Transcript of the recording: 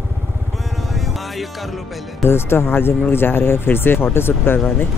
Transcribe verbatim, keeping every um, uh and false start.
हाँ ये कर लो पहले। दोस्तों आज हम लोग जा रहे हैं फिर से फोटो शूट करवाने।